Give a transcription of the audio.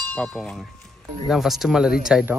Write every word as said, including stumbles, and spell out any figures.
பார்ப்போம் வாங்க. இதுதான் ஃபஸ்ட்டு மலை ரீச் ஆகிட்டோம்.